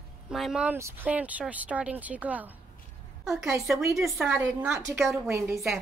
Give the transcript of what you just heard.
My mom's plants are starting to grow. Okay, so we decided not to go to Wendy's.